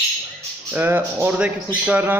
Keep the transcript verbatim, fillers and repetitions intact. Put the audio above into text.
Ee, oradaki kuşlardan.